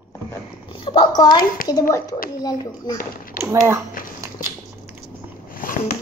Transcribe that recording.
Popcorn kita buat tu ni lalu. Nah. Ya.